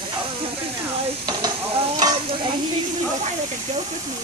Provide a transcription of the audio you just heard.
And he usually try like a joke with me.